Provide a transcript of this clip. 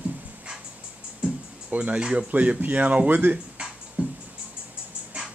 Oh, now you gonna play your piano with it?